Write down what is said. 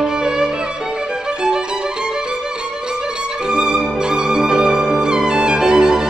(no speech)